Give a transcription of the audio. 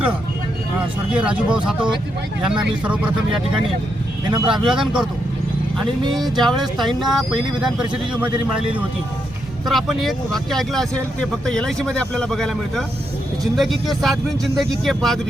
स्वर्गीय राजूभाऊ सातव यांना मी सर्वप्रथम या ठिकाणी विनम्र अभिवादन करतो. आणि मी ज्यावेळेस ताईंना पहिली विधान परिषदेची उमेदवारी मिळालेली होती, तर आपण एक वाक्य ऐकलं असेल, ते फक्त LICमध्ये आपल्याला बघायला मिळतं, जिंदगी के साथ भी, जिंदगी के बाद भी.